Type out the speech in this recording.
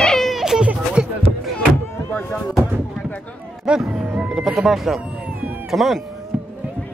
Come on, gotta put the bars down. Come on.